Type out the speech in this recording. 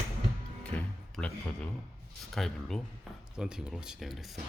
이렇게 블랙퍼드 sky blue 썬팅으로 진행을 했습니다.